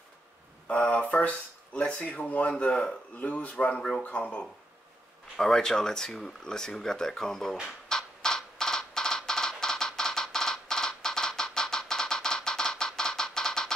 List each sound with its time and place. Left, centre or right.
0.7 s speech: left
7.6 s music: centre